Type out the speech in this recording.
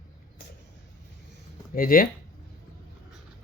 এই যে।